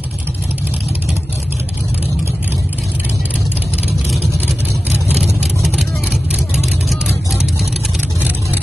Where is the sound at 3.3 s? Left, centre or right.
Right.